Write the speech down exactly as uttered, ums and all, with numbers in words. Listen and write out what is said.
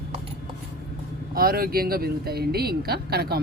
ఆరోగ్యంగా పెరుగుతాయండి. ఇంకా కనకాంబరం.